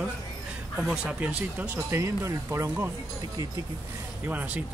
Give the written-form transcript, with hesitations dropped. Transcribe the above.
Homo sapiencitos, sosteniendo el porongón, tiqui, tiqui, iban así.